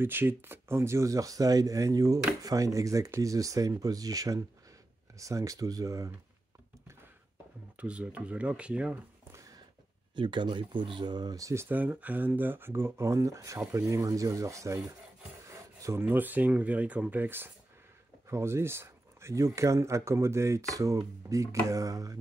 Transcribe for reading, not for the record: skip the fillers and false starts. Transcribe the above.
Switch it on the other side and you find exactly the same position thanks to the lock here. You can reput the system and go on sharpening on the other side. So nothing very complex for this. You can accommodate so big.